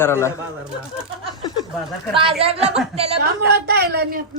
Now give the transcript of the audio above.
बाजारला. बाजारला बघतायला. त्यामुळे ताईला.